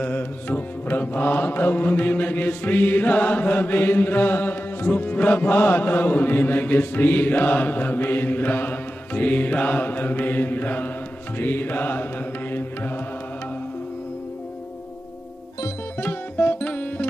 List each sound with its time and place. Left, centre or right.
0.0 s mantra: left
12.5 s music: left
16.0 s sitar: left